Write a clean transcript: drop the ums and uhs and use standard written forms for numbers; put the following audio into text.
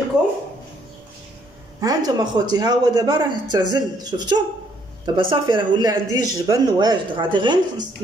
لكم ها أنتم اخوتي، ها هو دابا راه تعزل، شفتوا دابا صافي راه ولا عندي الجبن واجد. غادي غير.